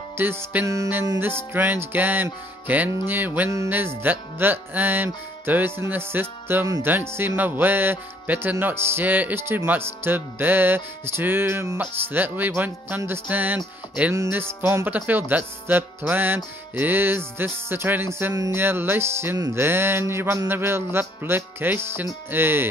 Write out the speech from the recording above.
is spinning this strange game? Can you win? Is that the aim? Those in the system don't seem aware. Better not share, it's too much to bear. It's too much that we won't understand in this form, but I feel that's the plan. Is this a training simulation? Then you run the real application, eh?